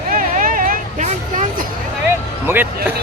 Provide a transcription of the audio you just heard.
ಮುಗೀತ್.